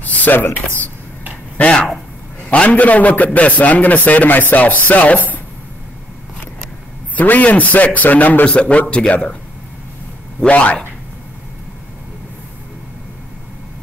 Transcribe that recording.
Sevenths. Now, I'm going to look at this and I'm going to say to myself, self, 3 and 6 are numbers that work together. Why?